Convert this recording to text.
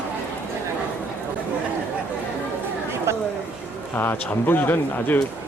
아, 전부 이런 아주